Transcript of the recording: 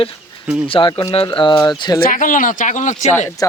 চা কন্যার ছেলে। চা কন্যা না, চা কন্যার ছেলে।